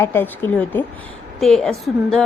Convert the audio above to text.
Attach केले होते. ते सुंदर.